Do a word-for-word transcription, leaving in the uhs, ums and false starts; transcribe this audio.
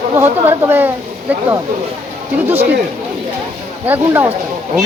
তবে হতে পারে, তবে দেখতে হবে। কিন্তু দুষ্কৃতী এরা, গুন্ডা অবস্থা।